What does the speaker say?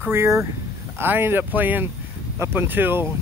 Career, I ended up playing up until